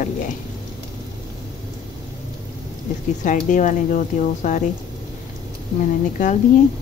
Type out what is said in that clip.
लिया है। इसकी साइड वाले जो होती है वो सारे मैंने निकाल दिए।